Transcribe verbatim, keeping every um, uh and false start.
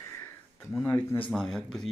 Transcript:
Тому навіть не знаю, як би.